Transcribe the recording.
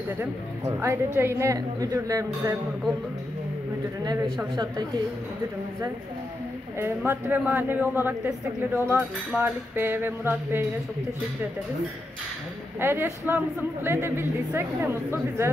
Ederim. Ayrıca yine müdürlerimize, Murgul müdürüne ve Şavşat'taki müdürümüze, maddi ve manevi olarak destekleri olan Malik Bey'e ve Murat Bey'e yine çok teşekkür ederiz. Eğer yaşlılarımızı mutlu edebildiysek ne mutlu bize.